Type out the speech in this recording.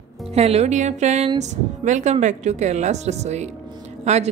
Hello dear friends, welcome back to Kerala's Rasoi. आज।